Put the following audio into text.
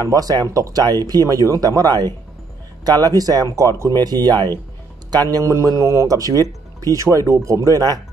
บอสแซมตกใจพี่มาอยู่ตั้งแต่เมื่อไหร่ กันและพี่แซมกอดคุณเมธีใหญ่ กันยังมึนๆงงๆกับชีวิตพี่ช่วยดูผมด้วยนะ